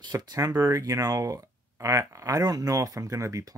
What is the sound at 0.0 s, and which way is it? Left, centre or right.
Speech, right.